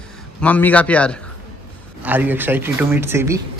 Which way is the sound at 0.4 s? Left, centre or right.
Centre.